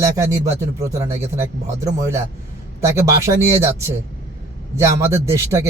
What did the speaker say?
এলাকায় নির্বাচন প্রচারণায় গেছেন, এক ভদ্র মহিলা তাকে বাসা নিয়ে যাচ্ছে যে আমাদের দেশটাকে।